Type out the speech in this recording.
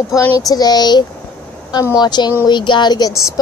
Pony. Today I'm watching We Gotta Get.